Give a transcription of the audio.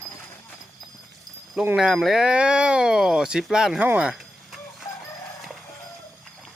ลงน้ำแล้ว10 ล้านเฮาอ่ะ